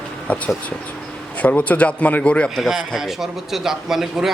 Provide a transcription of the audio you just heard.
আচ্ছা আচ্ছা আচ্ছা, সর্বোচ্চ জাতমানের গরু আপনার কাছে থাকে? সর্বোচ্চ জাতমানের গরু।